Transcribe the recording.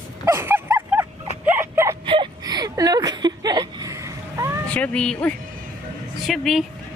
Look. Shubi. Uy. Shubi.